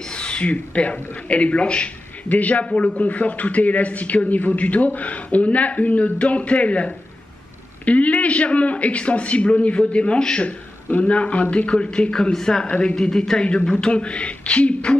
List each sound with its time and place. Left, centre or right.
0.1 s speech: left
2.2 s a man's voice: left
2.6 s a man's voice: left
12.6 s speech: left
12.9 s speech: centre